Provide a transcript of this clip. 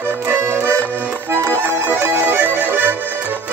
(no speech)